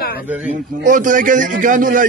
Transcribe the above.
עוד רגע הגענו.